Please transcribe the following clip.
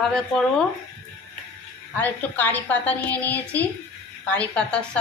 ভাবে করব। আর একটু কারি পাতা নিয়ে নিয়েছি, কারি পাতার।